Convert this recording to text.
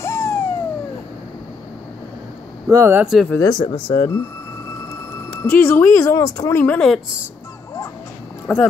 Well, that's it for this episode. Jeez Louise, almost 20 minutes. I thought